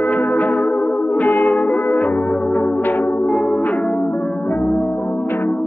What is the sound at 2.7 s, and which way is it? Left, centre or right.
Music, left.